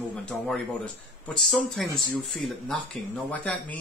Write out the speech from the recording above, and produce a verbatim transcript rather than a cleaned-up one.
Movement, don't worry about it. But sometimes you'll feel it knocking. Now what that means